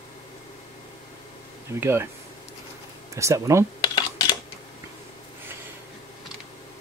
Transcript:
There we go. That's that one on.